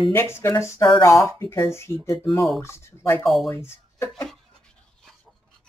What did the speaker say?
Nick's going to start off because he did the most, like always.